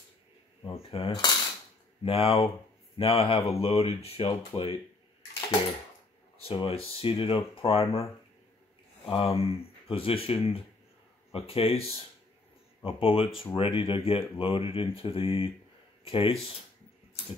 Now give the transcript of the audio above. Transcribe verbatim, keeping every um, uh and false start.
Okay. Now, now I have a loaded shell plate here. So I seated a primer, um, positioned a case, a bullet's ready to get loaded into the case.